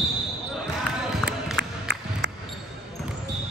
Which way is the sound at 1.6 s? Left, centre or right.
Right.